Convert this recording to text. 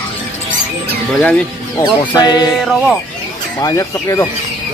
Sebelahnya nih. Oh, bonsai Rowo. Banyak stoknya tuh.